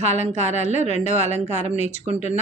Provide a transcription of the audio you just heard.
అలంకారాల్లో రెండవ అలంకారం నేర్చుకుంటున్నాం.